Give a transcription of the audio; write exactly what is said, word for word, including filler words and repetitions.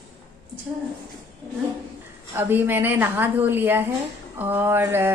अच्छा, अभी मैंने नहा धो लिया है और।